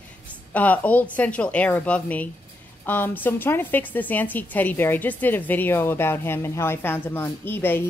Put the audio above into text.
Old Central Air above me. So I'm trying to fix this antique teddy bear. I just did a video about him and how I found him on eBay.